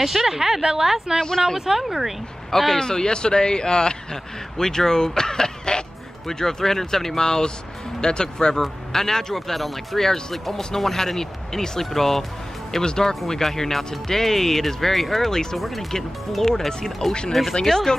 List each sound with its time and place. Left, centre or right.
0.0 s speech: centre
0.4 s speech: right
1.7 s speech: centre
2.5 s speech: centre
2.8 s a man's voice: left
10.3 s speech: centre
12.8 s a man's voice: left; by 15.9 s centre
16.4 s a man's voice: centre